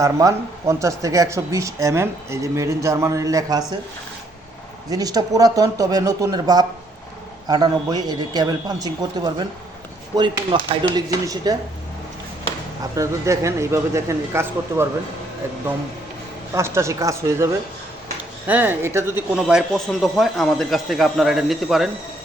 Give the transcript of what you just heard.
German 50 থেকে 120 mm, এই যে মেড ইন জার্মানির লেখা আছে। জিনিসটা পুরাতন, তবে নতুনের বাপ 98। এটা কেবল পাঞ্চিং করতে পারবেন, পরিপূর্ণ হাইড্রোলিক জিনিস এটা। আপনারা তো দেখেন, এইভাবে দেখেন কাজ করতে পারবেন, একদম পাঁচটাশি কাজ হয়ে যাবে। হ্যাঁ, এটা যদি কোনো বাইরের পছন্দ হয় আমাদের কাছ থেকে আপনারা এটা নিতে পারেন।